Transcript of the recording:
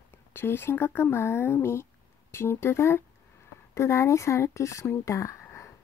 저의 생각과 마음이 주님 뜻 안에 살겠습니다.